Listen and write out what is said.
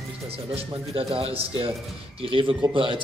Dass Herr Löschmann wieder da ist, der die Rewe-Gruppe als